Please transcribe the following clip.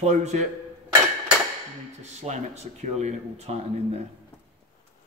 Close it, you need to slam it securely and it will tighten in there.